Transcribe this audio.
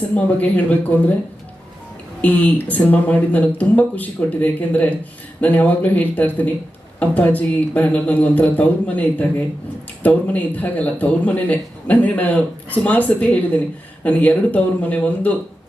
Cinema ಬಗ್ಗೆ ಹೇಳಬೇಕು ಅಂದರೆ, ಈ ಸಿನಿಮಾ ಮಾಡಿದ್ದು ನನಗೆ ತುಂಬ ಖುಷಿ ಕೊಟ್ಟಿದೆ. ಏಕೆಂದರೆ ನಾನು ಯಾವಾಗಲೂ ಹೇಳ್ತಾ ಇರ್ತೀನಿ, ಅಪ್ಪಾಜಿ ಬ್ಯಾನರ್ ನನಗೊಂಥರ ತವ್ರ ಮನೆ ಇದ್ದಾಗೆ. ತವ್ರ ಮನೆ ಇದ್ದಾಗಲ್ಲ, ತವ್ರ ಮನೆನೇ. ನನಗೆ ಸುಮಾರು ಸತಿ ಹೇಳಿದ್ದೀನಿ, ನನಗೆ ಎರಡು ತವ್ರ ಮನೆ, ಒಂದು.